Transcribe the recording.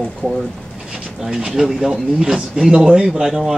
Cord I really don't need is in the way, but I don't want.